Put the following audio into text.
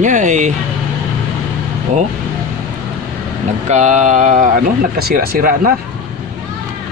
Niya eh. Oh. Nagkasira-sira na.